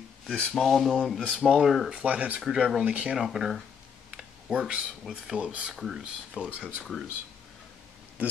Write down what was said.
The smaller flathead screwdriver on the can opener works with Phillips screws, Phillips head screws.